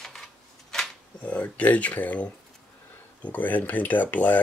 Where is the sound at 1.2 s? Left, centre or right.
Centre.